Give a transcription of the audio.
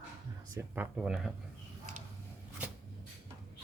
เสียบปลั๊กดูนะครับ